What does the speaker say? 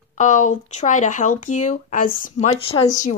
I'll try to help you as much as you